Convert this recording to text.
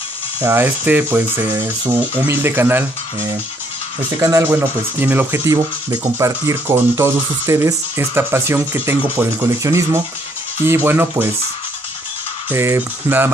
A este, pues, su humilde canal. Este canal, bueno, pues tiene el objetivo de compartir con todos ustedes esta pasión que tengo por el coleccionismo. Y bueno, pues nada más.